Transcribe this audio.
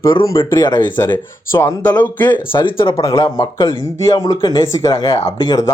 பெரும் வெற்றி அடைய வச்சார். ஸோ அந்த அளவுக்கு சரித்திர படங்களை மக்கள் இந்தியா முழுக்க நேசிக்கிறாங்க அப்படிங்கிறது.